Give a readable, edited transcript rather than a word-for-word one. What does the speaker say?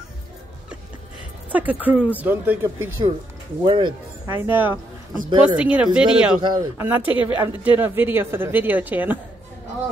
It's like a cruise. Don't take a picture. Wear it. I know. I'm posting it a video. I'm not taking. I'm doing a video for the video channel.